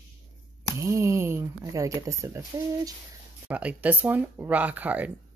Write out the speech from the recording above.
Dang, I gotta get this in the fridge. But like this one, rock hard.